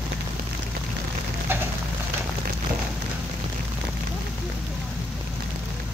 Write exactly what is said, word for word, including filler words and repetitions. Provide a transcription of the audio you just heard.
(no speech)